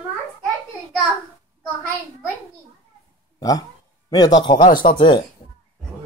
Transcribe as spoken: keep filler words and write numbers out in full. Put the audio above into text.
啊，没有到考干了是到这。